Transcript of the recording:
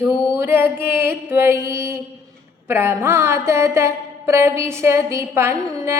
ദൂരഗേ ത്വയി പ്രമാദത പ്രവിശതി പന്ന.